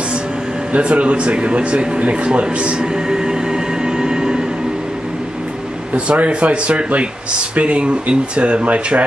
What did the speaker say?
That's what it looks like. It looks like an eclipse. And sorry if I start like spitting into my trash.